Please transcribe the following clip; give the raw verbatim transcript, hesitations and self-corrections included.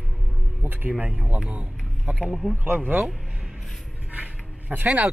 Moet ik hiermee allemaal? Gaat het allemaal goed? Geloof ik wel. Het is geen auto.